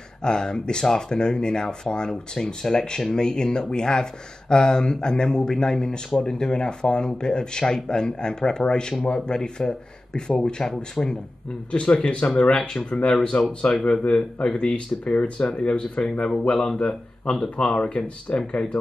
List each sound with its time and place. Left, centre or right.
0.2 s speech: left
11.0 s speech: left
12.4 s speech: left
14.0 s speech: left
17.8 s speech: left